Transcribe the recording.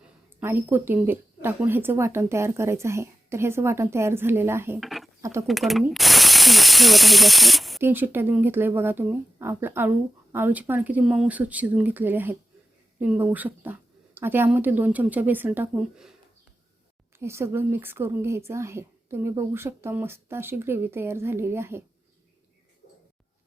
आणि कोथिंबीर टाकून ह्याचं वाटण तयार करायचं आहे. तर ह्याचं वाटण तयार झालेलं आहे. आता कुकर मी ठेवत आहे गॅसवर. 3 शिट्ट्या देऊन घेतलं आहे. बघा तुम्ही, आपलं आळूची पानं किती मऊसूत शिजून घेतलेले आहेत, तुम्ही बघू शकता. आता यामध्ये 2 चमचा बेसन टाकून हे सगळं मिक्स करून घ्यायचं आहे. तुम्ही बघू शकता, मस्त अशी ग्रेव्ही तयार झालेली आहे.